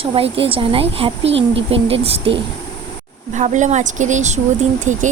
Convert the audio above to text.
সবাইকে জানাই happy independence day. ভাবলাম আজকের এই শুভ দিন থেকে।